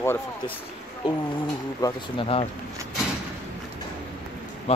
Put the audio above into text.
Var det faktiskt. Oh, bra att jag såg den här.